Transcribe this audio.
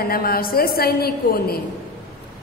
આનામાં આવશે સૈનિકોને.